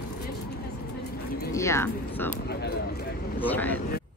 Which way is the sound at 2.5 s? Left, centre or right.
Left.